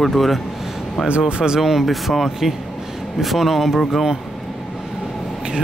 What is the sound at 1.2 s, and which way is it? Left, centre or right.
Speech, right.